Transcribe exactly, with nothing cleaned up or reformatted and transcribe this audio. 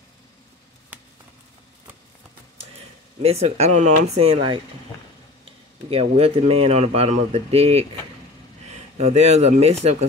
Miss, I don't know, I'm saying like, you got wealthy man on the bottom of the deck. So there's a messed up.